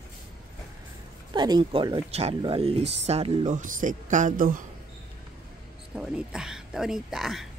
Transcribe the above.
Para encolocharlo, alisarlo, secado. Está bonita, está bonita.